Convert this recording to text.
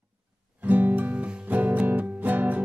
(no speech)